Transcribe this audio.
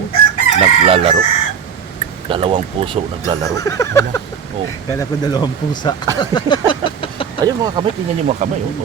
Naglalaro. Dalawang puso naglalaro. Oh. Kala ko dalawang pusa. Ayun mga kamay, tingnan niyo mga kamay. Oh.